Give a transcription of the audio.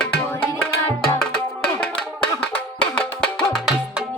ঘড়ির কাঁটা।